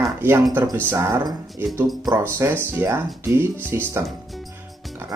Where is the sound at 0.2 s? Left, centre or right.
Right.